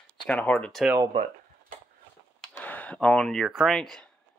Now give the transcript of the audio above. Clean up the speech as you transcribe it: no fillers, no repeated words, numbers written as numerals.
It's kind of hard to tell, but on your crank,